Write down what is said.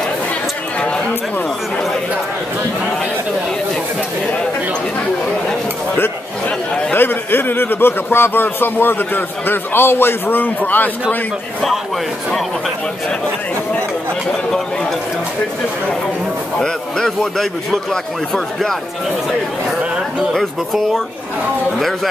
David, isn't it in the book of Proverbs somewhere that there's always room for ice cream? Always, always. There's what David's looked like when he first got it. There's before, and there's after.